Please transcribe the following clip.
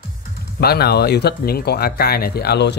Bác nào yêu thích những con Akai này thì alo cho.